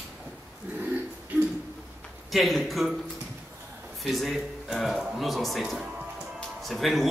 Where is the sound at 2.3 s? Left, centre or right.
Centre.